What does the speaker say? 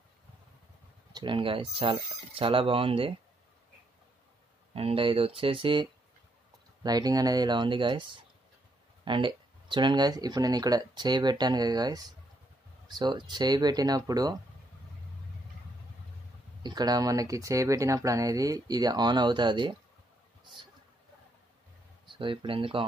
చూడండి గాయస్, చాలా చాలా బాగుంది. అండ్ ఇది వచ్చేసి లైటింగ్ అనేది ఇలా ఉంది గాయస్. అండ్ చూడండి గాయస్, ఇప్పుడు నేను ఇక్కడ చేయి పెట్టాను కదా గాయస్. సో చేయి పెట్టినప్పుడు ఇక్కడ మనకి చేయి పెట్టినప్పుడు అనేది ఇది ఆన్ అవుతుంది. సో ఇప్పుడు ఎందుకు